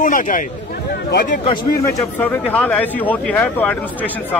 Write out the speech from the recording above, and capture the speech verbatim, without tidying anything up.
ना जाए। वादी कश्मीर में जब सूरत हाल ऐसी होती है तो एडमिनिस्ट्रेशन।